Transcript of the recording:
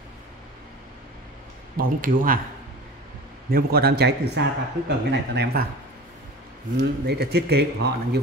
Bóng cứu hỏa. Nếu mà có đám cháy từ xa ta cứ cầm cái này ta ném vào. Đấy là thiết kế của họ là như.